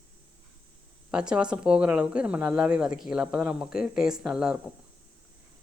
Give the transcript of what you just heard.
பச்சை வாசம் போகிற அளவுக்கு நம்ம நல்லாவே வதக்கிக்கலாம். அப்போ தான் நமக்கு டேஸ்ட் நல்லாயிருக்கும்.